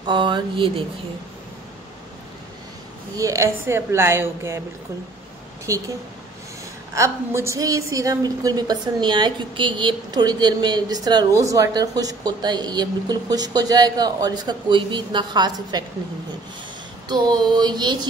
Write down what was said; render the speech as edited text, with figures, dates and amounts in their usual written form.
और ये देखें, ये ऐसे अप्लाई हो गया है बिल्कुल, ठीक है। अब मुझे ये सीरम बिल्कुल भी पसंद नहीं आया क्योंकि ये थोड़ी देर में जिस तरह रोज़ वाटर खुश्क होता है ये बिल्कुल खुश्क हो जाएगा और इसका कोई भी इतना ख़ास इफ़ेक्ट नहीं है। तो ये।